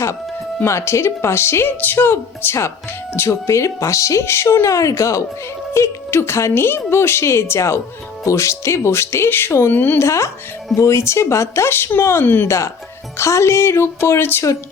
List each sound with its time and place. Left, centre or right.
0.6 s a woman's voice: left
10.0 s a woman's voice: left
12.5 s a woman's voice: left